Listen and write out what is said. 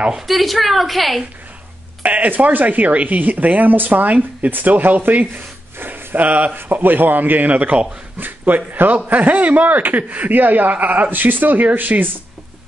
Did he turn out okay? As far as I hear, the animal's fine. It's still healthy. Wait, hold on. I'm getting another call. Wait, hello? Hey, Mark! Yeah, she's still here. She's...